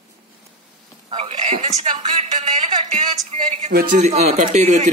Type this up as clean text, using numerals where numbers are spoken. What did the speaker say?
വെച്ച് കട്ട് ചെയ്ത് വെച്ചിരിക്കുന്ന.